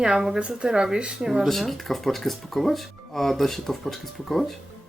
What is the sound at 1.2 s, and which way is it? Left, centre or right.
Speech, centre.